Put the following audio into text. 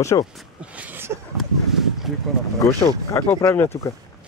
Гошо. Гошо, какво правиме тука?